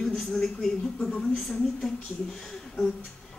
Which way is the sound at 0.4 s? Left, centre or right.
Centre.